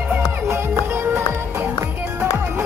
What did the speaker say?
내게 맡겨. 내게.